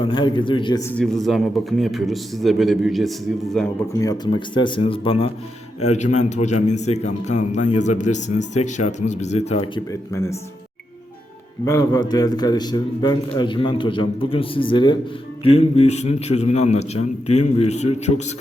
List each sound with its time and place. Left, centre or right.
0.0 s a man's voice: left; by 3.7 s centre
3.9 s speech: centre
11.6 s a man's voice: centre